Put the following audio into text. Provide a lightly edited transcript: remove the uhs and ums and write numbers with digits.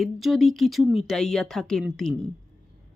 যদি কিছু মিটাইয়া থাকেন তিনি।